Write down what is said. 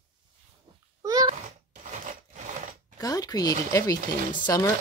God created everything, summer,